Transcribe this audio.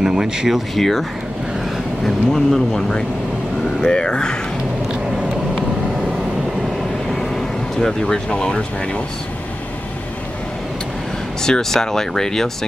In the windshield here, and one little one right there. Do have the original owner's manuals. Sirius satellite radio,